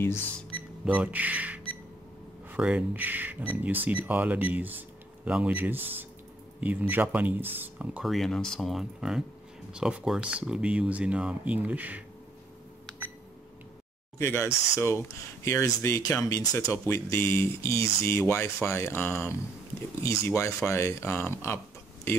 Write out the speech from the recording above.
Dutch, French, and you see all of these languages, even Japanese and Korean and so on. All right, so of course we'll be using English. Okay guys, so here is the cam being set up with the Easy Wi-Fi app.